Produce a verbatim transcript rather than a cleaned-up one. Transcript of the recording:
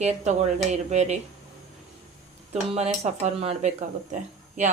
Care ತೊಗೊಳ್ಳದೆ ಇರಬೇಡಿ, ತುಂಬಾ suffer ಮಾಡಬೇಕಾಗುತ್ತೆ. ಯಾವ.